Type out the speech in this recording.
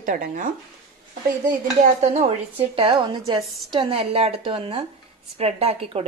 തുടങ്ങാം. അപ്പോൾ ഇത് ഇതിന്റെ അകത്തൊന്ന് ഒഴിച്ചിട്ട് ഒന്ന് ജസ്റ്റ് ഒന്ന് എല്ലായിടത്തും ഒന്ന് സ്പ്രെഡാക്കി കൊടുക്കും.